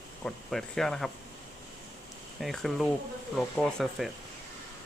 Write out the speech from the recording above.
กดเปิดเครื่องนะครับ ให้ขึ้นรูปโลโก้ Surface.